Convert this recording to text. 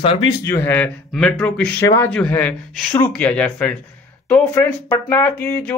Service जो है, metro की सेवा जो है शुरू किया जाए फ्रेंड्स। तो फ्रेंड्स, पटना की जो